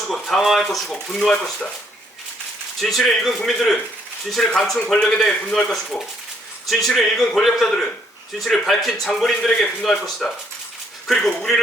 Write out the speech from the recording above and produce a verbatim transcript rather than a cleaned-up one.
당황할 것이고 분노할 것이다. 진실을 읽은 국민들은 진실을 감춘 권력에 대해 분노할 것이고, 진실을 읽은 권력자들은 진실을 밝힌 장본인들에게 분노할 것이다. 그리고 우리를